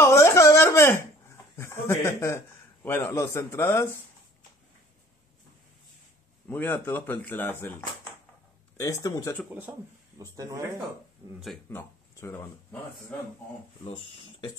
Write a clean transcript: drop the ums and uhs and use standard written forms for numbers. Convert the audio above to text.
¡Deja de verme! Ok. Bueno, las entradas. Muy bien a T2, pero las del... Este muchacho, ¿cuáles son? ¿Los T9? ¿Directo? Sí, no, estoy grabando. No, estás grabando. Oh. Estos.